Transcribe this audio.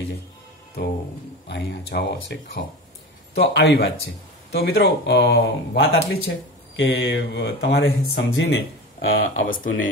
જાય. તો અહીંયા જવાબ આવશે ખ. તો આવી વાત છે. તો મિત્રો, વાત આટલી છે કે તમારે સમજીને આ વસ્તુને.